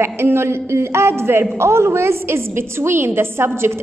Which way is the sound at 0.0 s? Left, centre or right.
Right.